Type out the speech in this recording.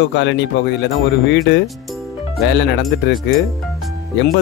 Colony பகுதியில் தான் ஒரு வீடு வேலை நடந்துட்டு இருக்கு. 80.